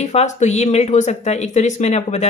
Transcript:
Fast, तो ये melt हो सकता है। एक तो रिस्क मैंने आपको बताया।